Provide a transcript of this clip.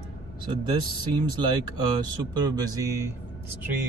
So this seems like a super busy street.